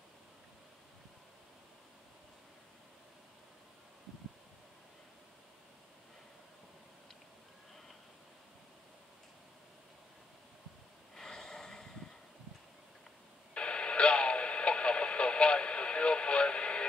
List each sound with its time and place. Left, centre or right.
11.1 s snort: centre
13.6 s radio: left